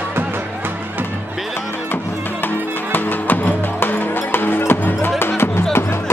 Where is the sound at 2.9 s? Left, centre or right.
Left.